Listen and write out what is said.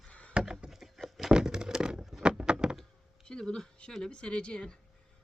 Şimdi bunu şöyle bir sereceğim.